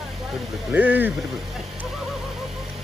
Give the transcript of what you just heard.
ဖုတဘျုးကလံ ဖုတဘျုး.